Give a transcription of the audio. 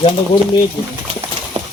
আমরা গরু লয়ে।